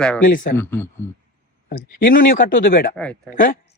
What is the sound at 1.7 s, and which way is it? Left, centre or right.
A man's voice, left.